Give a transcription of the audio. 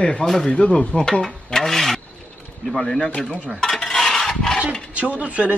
哎，放在背兜头冲，你把那两块弄出来。这球都出来。